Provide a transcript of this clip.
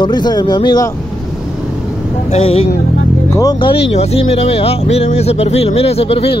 Sonrisa de mi amiga con cariño, así mírame, miren ese perfil, miren ese perfil.